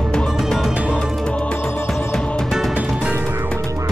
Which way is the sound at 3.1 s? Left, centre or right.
Right.